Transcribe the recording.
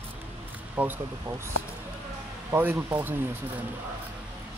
Pause कर दो, pause pause, एक मिनट, पॉज नहीं है इसमें, रहने दो।